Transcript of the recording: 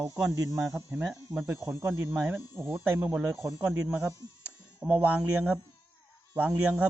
เอาก้อนดินมาครับเห็นไหมมันไปขนก้อนดินมาเห็นไหมโอ้โหเต็มไปหมดเลยขนก้อนดินมาครับ เอามาวางเรียงครับ วางเรียงครับ